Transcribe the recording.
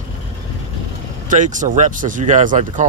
Fakes or reps, as you guys like to call.